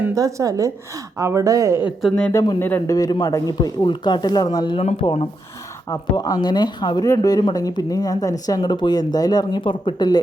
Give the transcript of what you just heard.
എന്താ വെച്ചാൽ അവിടെ എത്തുന്നതിന്റെ മുന്നേ രണ്ടുപേരും മടങ്ങിപ്പോയി. ഉൾക്കാട്ടിലാണ്, നല്ലോണം പോകണം. അപ്പോൾ അങ്ങനെ അവർ രണ്ടുപേരും മടങ്ങി. പിന്നെ ഞാൻ തനിച്ച് അങ്ങോട്ട് പോയി. എന്തായാലും ഇറങ്ങി പുറപ്പെട്ടില്ലേ.